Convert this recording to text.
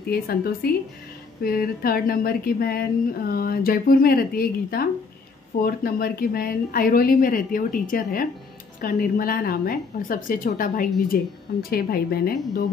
है संतोषी। फिर third number की बहन जयपुर में रहती है गीता। फोर्थ नंबर की बहन ऐरोली में रहती है, वो टीचर है, उसका निर्मला नाम है। और सबसे छोटा भाई विजय। हम 6 भाई बहन हैं, 2।